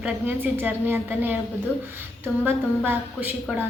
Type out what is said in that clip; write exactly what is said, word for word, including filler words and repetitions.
Pregnancy journey ಅಂತಲೇ ಹೇಳ್ಬೋದು. ತುಂಬ ತುಂಬ ಖುಷಿ ಕೊಡೋ.